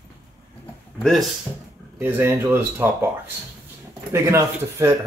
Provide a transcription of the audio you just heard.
This is Angela's Topbox. Big enough to fit